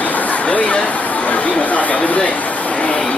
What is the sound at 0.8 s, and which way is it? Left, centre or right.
Chatter, left.